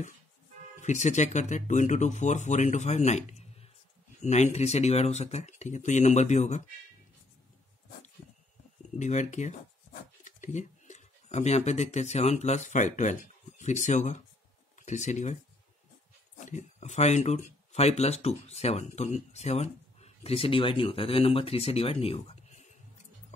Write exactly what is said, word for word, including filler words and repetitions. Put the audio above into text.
फिर से चेक करते हैं, two into two four, four into five nine, nine three से डिवाइड हो सकता है, ठीक है, तो ये नंबर भी होगा, डिवाइड किया, ठीक है। अब यहाँ पे देखते हैं seven plus five twelve, फिर से होगा, थ्री से डिवाइड, ठीक है, five into five plus two seven, तो सेवन थ्री से डिवाइड नहीं होता है, तो ये नंबर थ्री से डिवाइड नहीं होगा।